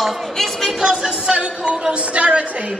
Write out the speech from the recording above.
It's because of so-called austerity.